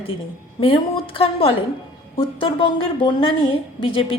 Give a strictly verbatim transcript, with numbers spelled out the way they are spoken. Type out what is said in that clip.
তিনি। মেহমুদ খান বলেন, উত্তরবঙ্গের বন্যা নিয়ে বিজেপি।